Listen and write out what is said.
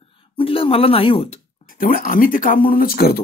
म्हटलं मला नाही होत. त्यामुळे आम्ही ते काम म्हणूनच करतो.